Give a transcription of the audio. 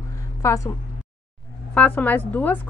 Faço mais duas